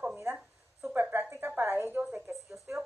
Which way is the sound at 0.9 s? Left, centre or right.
Right.